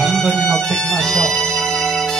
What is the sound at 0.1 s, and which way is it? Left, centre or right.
Music, centre.